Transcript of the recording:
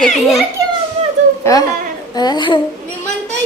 की म्हणून. हा? मी म्हणतोय.